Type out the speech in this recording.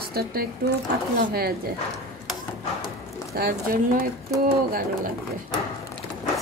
কাস্টার্ডটা একটু পাতলা হয়ে যায়, তার জন্য একটু গাঢ় লাগবে।